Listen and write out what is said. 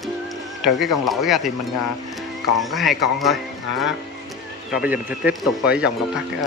Trừ cái con lỗi ra thì mình còn có hai con thôi. Đó. Rồi bây giờ mình sẽ tiếp tục với dòng lộc thắt.